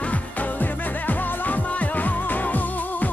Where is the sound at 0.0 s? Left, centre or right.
Left.